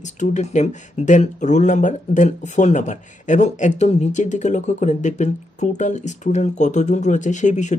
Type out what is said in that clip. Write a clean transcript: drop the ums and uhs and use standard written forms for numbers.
Student name, then roll number, then phone number এবং একদম নিচের দিকে লক্ষ্য করেন দেখবেন টোটাল স্টুডেন্ট কতজন রয়েছে সেই বিষয়টি।